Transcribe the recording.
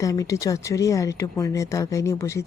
আমি একটু চচ্চড়ি আর একটু পনিরের তরকারি নিয়ে বসেছি।